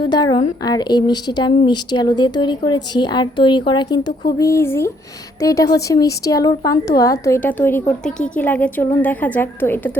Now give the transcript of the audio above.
দারুণ। আর এই মিষ্টিটা আমি মিষ্টি আলু দিয়ে তৈরি করেছি, আর তৈরি করা কিন্তু খুবই ইজি। তো এটা হচ্ছে মিষ্টি আলুর পান্তুয়া। তো এটা তৈরি করতে কি কি লাগে চলুন দেখা যাক। তো এটা।